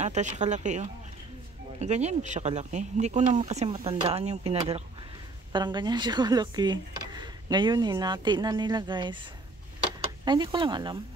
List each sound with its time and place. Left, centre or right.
0.0 s speech: right